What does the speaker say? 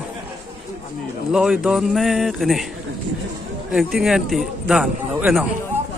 Lawi dawn mek a ni. Engtin nge an tih dan lo en ang.